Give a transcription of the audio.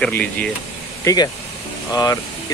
कर लीजिए, ठीक है। और।